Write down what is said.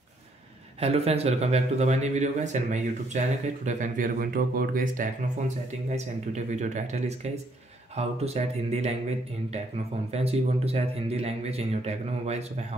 Hello friends, welcome back to the my new video guys and my YouTube channel guys. Today friends we are going to talk about guys Tecno phone setting guys, and today video title is guys how to set Hindi language in Tecno phone. Friends, you want to set Hindi language in your Tecno mobile, so how